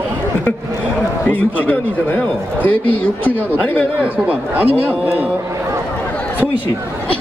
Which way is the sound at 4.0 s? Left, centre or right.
Right.